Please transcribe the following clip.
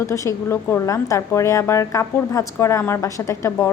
তো সেগুলো করলাম। তারপরে আবার কাপড় ভাঁজ করা আমার বাসাতে একটা বড়।